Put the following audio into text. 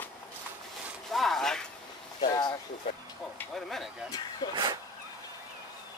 That. Oh, wait a minute, guys.